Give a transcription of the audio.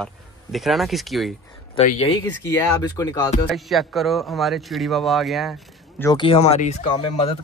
दिख रहा है ना खिसकी हुई, तो यही खिसकी है। अब इसको निकालते हो। चेक करो, हमारे चिड़ी बाबा आ गए हैं जो कि हमारी इस काम में मदद।